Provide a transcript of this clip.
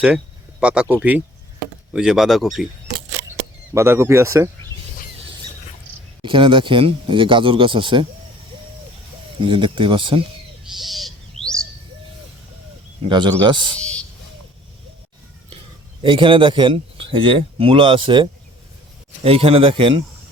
পাতাকপি, ওই যে বাঁধাকপি, বাঁধাকপি আছে। এখানে দেখেন এই যে গাজর গাছ আছে, এই যে দেখতেই পাচ্ছেন গাজর গাছ। এইখানে দেখেন এই যে মূলা আছে। এইখানে দেখেন।